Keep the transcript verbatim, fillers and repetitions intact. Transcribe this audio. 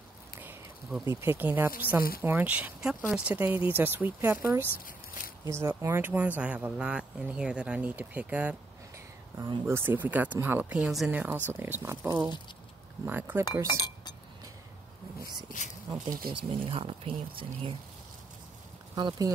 We'll be picking up some orange peppers today. These are sweet peppers. These are the orange ones. I have a lot in here that I need to pick up. Um, we'll see if we got some jalapenos in there also. There's my bowl, my clippers. Let me see. I don't think there's many jalapenos in here. Jalapenos.